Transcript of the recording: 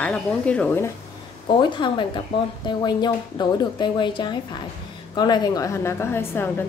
Là 4,5 kg này. Cối thân bằng carbon, tay quay nhôm, đổi được cây quay trái phải. Con này thì ngoại hình là có hơi sờn trên.